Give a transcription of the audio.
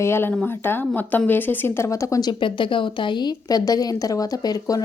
వేయాలన్నమాట. మొత్తం వేసేసిన తర్వాత కొంచెం పెద్దగా అవుతాయి. పెద్దగా అయిన తర్వాత పెరుక్కొని.